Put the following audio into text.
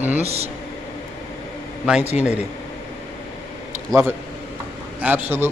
1980. Love it. Absolutely.